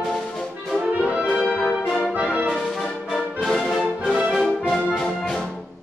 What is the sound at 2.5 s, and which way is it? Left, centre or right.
Music, centre.